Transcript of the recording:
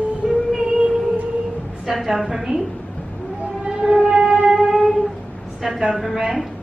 Mi. Step down from mi. Re. Step down from re.